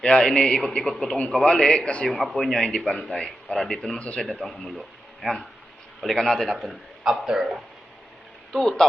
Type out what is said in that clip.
Kaya iniikot-ikot ko itong kawali kasi yung apoy niya hindi pantay. Para dito naman sa side na ito ang kumulo. Ayan. Balikan natin after 2,000.